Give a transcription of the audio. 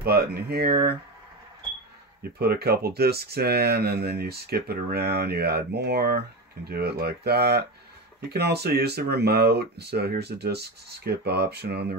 Button here. You put a couple discs in and then you skip it around, you add more. You can do it like that. You can also use the remote. So here's a disc skip option on the